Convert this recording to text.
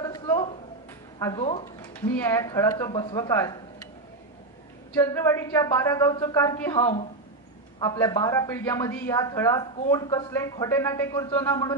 तसलो? आगो, मी ह्या थळाचो बसवकार. चंद्रवाडीच्या 12 गांवचो कारकी हांव. आपल्या 12 पिळग्यां मदीं ह्या थळांत कोण कसलें खोटें नाटें करचो ना म्हणून.